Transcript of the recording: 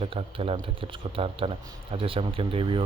ಆಗ್ತಾಯಿಲ್ಲ ಅಂತ ಕಿರ್ಚ್ಕೊತಾ ಇರ್ತಾನೆ. ಅದೇ ಸಮಯಕ್ಕೆ ದೇವಿ.